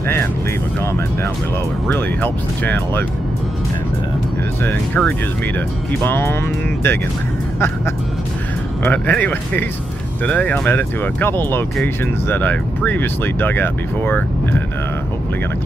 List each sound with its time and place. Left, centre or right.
1.9 s speech: centre
4.6 s speech: centre
8.8 s speech: centre